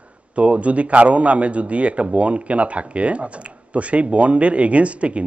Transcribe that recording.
তো যদি কারো নামে যদি একটা বন্ড কেনা থাকে, তো সেই বন্ডের এগেনস্টে।